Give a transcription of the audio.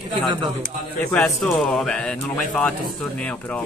Esatto. E questo, vabbè, non l'ho mai fatto sul torneo, però.